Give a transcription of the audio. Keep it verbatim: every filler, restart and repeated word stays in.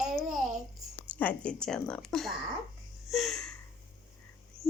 Evet. Hadi canım. Bak.